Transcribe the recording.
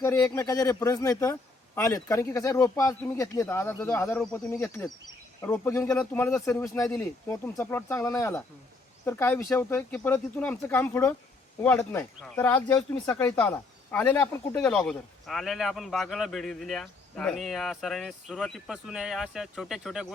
शेतकरी एकमेकाच्या रेफरन्स नाही तर आलेत, कारण की कसं आहे, रोपं आज तुम्ही घेतलेत, आज जवळजवळ 1000 रोपं तुम्ही घेतलेत, रोपं घेऊन गेला, तुम्हाला जर सर्व्हिस नाही दिली किंवा तुमचा प्लॉट चांगला नाही आला तर काय विषय होतोय की परत तिथून आमचं काम पुढं वाढत नाही. तर आज ज्यावेळेस तुम्ही सकाळी इथं आला, आलेले आपण कुठे गेलो अगोदर? आलेल्या आपण बागाला भेटी दिल्या आणि या सरांनी सुरुवातीपासून या अशा छोट्या छोट्या.